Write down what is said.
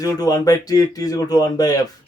Equal to 1 by T, T is equal to 1 by F.